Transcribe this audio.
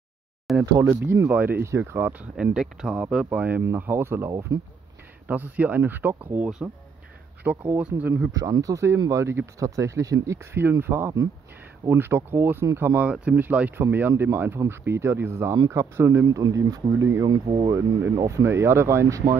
Eine tolle Bienenweide ich hier gerade entdeckt habe beim Nachhauselaufen. Das ist hier eine Stockrose. Stockrosen sind hübsch anzusehen, weil die gibt es tatsächlich in x vielen Farben. Und Stockrosen kann man ziemlich leicht vermehren, indem man einfach im Spätjahr diese Samenkapsel nimmt und die im Frühling irgendwo in offene Erde reinschmeißt.